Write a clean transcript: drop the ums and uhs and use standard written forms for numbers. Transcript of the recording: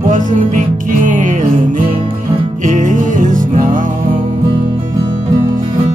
Was in the beginning is now.